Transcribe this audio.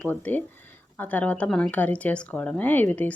పోద్ది. ఆ తర్వాత మనం కర్రీ చేసుకోవడమే. ఇవి.